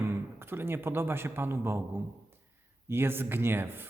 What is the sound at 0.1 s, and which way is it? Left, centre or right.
A man's voice, right.